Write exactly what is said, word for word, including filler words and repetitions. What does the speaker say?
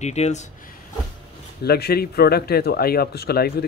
Details, luxury product है, तो आइए आपको उसका लाइव।